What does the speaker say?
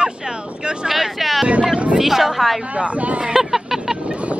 Shells. Go Shells. Go Shells. Seashell High rocks.